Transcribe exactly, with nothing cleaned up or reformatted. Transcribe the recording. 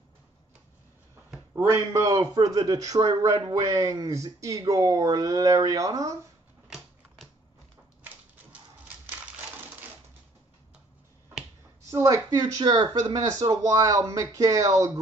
Rainbow for the Detroit Red Wings, Igor Larionov. Select Future for the Minnesota Wild, Mikael.